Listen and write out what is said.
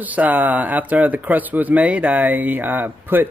After the crust was made, I put